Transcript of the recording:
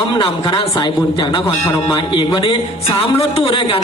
อมนำคณะสายบุญจากนครพนมมาอีกวันนี้3รถตู้ด้วยกัน